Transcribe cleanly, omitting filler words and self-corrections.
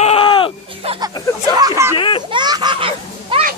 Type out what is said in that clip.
Chuck you did.